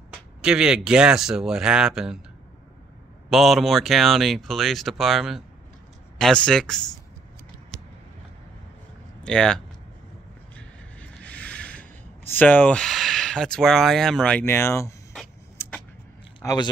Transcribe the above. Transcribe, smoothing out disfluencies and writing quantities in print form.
Give you a guess of what happened. Baltimore County Police Department, Essex. Yeah. So that's where I am right now. I was